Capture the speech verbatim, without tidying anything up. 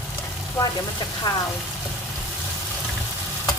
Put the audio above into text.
ว่าเดี๋ยวมันจะคาว